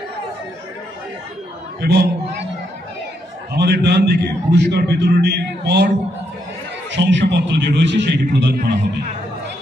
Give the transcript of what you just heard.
এবং আমাদের ডান দিকে পুরস্কার বিতরণীর পর শংসাপত্র যে রয়েছে সেইটি প্রদান করা হবে।